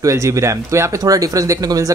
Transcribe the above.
12 GB RAM. तो यहाँ पे थोड़ा डिफरेंस देखने को मिल सकता।